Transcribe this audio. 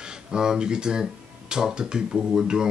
You get to talk to people who are doing